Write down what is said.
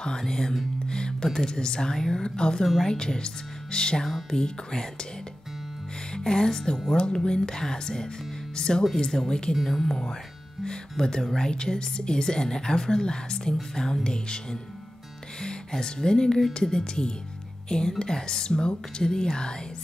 Upon him, but the desire of the righteous shall be granted. As the whirlwind passeth, so is the wicked no more, but the righteous is an everlasting foundation. As vinegar to the teeth, and as smoke to the eyes.